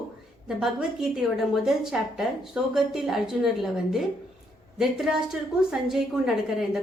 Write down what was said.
இந்த பகவத்கீதையோட முதல் சாப்டர் சோகத்தில் அர்ஜுனர்ல வந்து திருதராஷ்டிரருக்கும் சஞ்சய்க்கும் நடக்கிற இந்த